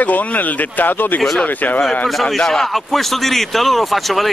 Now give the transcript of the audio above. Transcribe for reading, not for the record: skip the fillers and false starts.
Con il dettato di quello che si andava. Dice, ah, ho questo diritto, allora lo faccio valere.